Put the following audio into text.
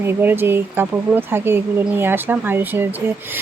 এই ঘরে যে কাপড়গুলো থাকে এগুলো নিয়ে আসলাম। আয়ুষের যে